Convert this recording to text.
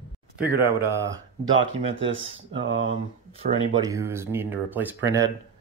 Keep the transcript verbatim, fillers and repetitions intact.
Figured I would uh, document this um, for anybody who's needing to replace printhead.